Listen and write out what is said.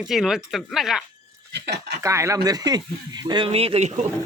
จีนว่าจะนักอะ ก่ายลำเดี๋ยวนี้ มีก็อยู่